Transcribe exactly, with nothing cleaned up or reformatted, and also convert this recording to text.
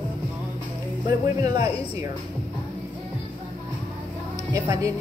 But it would have been a lot easier if I didn't.